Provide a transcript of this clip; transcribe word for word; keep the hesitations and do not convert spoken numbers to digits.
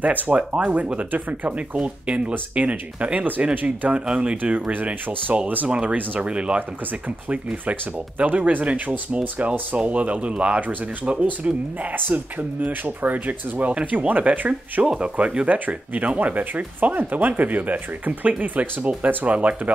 That's why I went with a different company called Endless Energy. Now, Endless Energy don't only do residential solar. This is one of the reasons I really like them, because they're completely flexible. They'll do residential small-scale solar, they'll do large residential, they'll also do massive commercial projects as well. And if you want a battery, sure, they'll quote you a battery. If you don't want a battery, fine, they won't give you a battery. Completely flexible, that's what I liked about